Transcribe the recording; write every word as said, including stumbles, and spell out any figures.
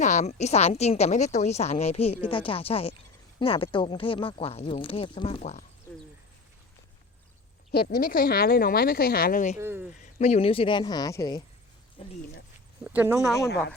หนาอีสานจริงแต่ไม่ได้โตอีสานไงพี่พี่ตาชาใช่หนาไปโตกรุงเทพมากกว่าอยู่กรุงเทพซะมากกว่า เออ เห็ดนี่ไม่เคยหาเลยหน่อไม้ไม่เคยหาเลย เออ มาอยู่นิวซีแลนด์หาเฉย ก็ดีนะ จนน้องๆมันบอก